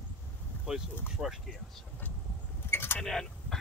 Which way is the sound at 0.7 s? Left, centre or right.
Centre.